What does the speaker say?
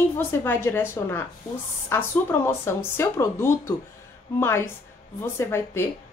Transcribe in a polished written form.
Você vai direcionar a sua promoção, o seu produto, mais você vai ter